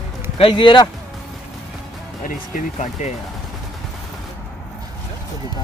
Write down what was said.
Guys ये रहा। अरे इसके भी कांटे हैं यार।